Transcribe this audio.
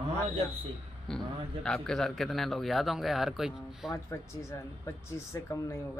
हाँ, जब से। हाँ, जब आपके साथ कितने लोग याद होंगे? हर कोई। 5-25 है, 25 से कम नहीं होगा।